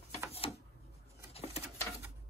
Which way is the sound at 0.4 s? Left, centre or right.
Left.